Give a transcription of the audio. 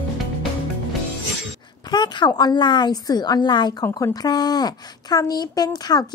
แพร่ข่าวออนไลน์ สื่อออนไลน์ของคนแพร่ ข่าวนี้เป็นข่าว